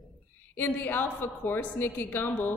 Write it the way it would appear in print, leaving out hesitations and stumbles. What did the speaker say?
In the Alpha course, Nikki Gumbel